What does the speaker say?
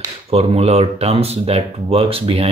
Formula or terms that works behind.